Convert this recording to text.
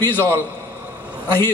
Pi zawl ahi.